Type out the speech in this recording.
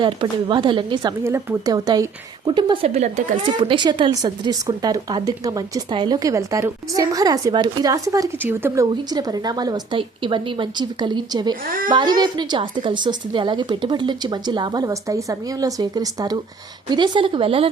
ఏర్పడిన వివాదాలన్నీ సమయంలో పూర్తి అవుతాయి. కుటుంబ సభ్యులంతా కలిసి పుణ్యక్షేత్రాలు సందర్శించుకుంటారు. ఆర్థికంగా మంచి స్థాయిలోకి వెళ్తారు. సింహరాశి వారు. ఈ రాశి వారికి జీవితంలో ఊహించిన పరిణామాలు వస్తాయి. ఇవన్నీ మంచివి కలిగించేవే. భార్య వైపు నుంచి ఆస్తి కలిసి వస్తుంది. అలాగే పెట్టుబడుల నుంచి మంచి లాభాలు వస్తాయి. సమయంలో స్వీకరిస్తారు. విదేశాలకు వెళ్ళాలని.